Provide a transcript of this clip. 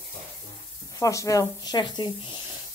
Vast wel, zegt hij.